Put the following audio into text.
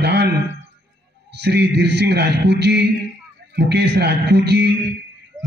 Pradhan Shri Dhir Singh Rajput ji, Mukesh Rajput ji.